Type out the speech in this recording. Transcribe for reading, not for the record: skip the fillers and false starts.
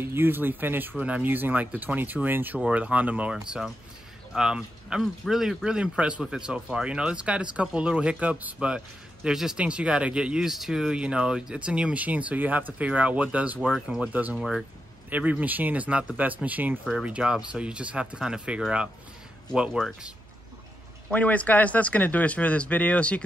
Usually finish when I'm using like the 22-inch or the Honda mower. So I'm really, really impressed with it so far. You know, it's got its couple little hiccups, but there's just things you got to get used to. You know, it's a new machine, so you have to figure out what does work and what doesn't work. Every machine is not the best machine for every job, so you just have to kind of figure out what works. Well, anyways, guys, that's gonna do it for this video. So you can